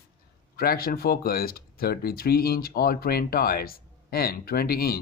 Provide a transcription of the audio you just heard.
Traction-focused 33-inch all-terrain tires and 20-inch.